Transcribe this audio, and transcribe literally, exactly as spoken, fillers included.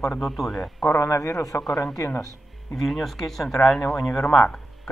Parduotuvė. Koronaviruso karantinas. Вильнюсский центральный универмаг.